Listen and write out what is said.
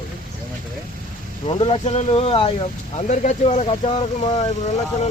2 లక్షలు అందరికి వచ్చి వాళ్ళకి వచ్చే వరకు మా ఇప్పుడు 2 లక్షలు.